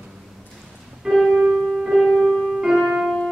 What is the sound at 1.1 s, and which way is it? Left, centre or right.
Music, centre.